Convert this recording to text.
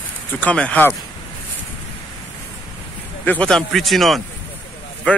to come and have. This is what I'm preaching on. Very.